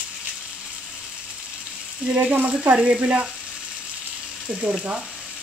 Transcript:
ഇതിലേക്ക് നമുക്ക് കറിവേപ്പില ഇട്ട് കൊടുക്കാം.